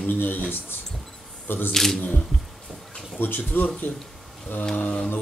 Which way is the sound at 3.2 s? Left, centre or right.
Left.